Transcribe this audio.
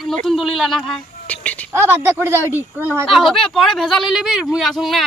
নতুন দলিল আনা খায়। ও বাদ দে, করে দাও এটি, কোনো না হয়। তা হবে, পরে ভেজাল হইলে বীর, মুই আসুং না।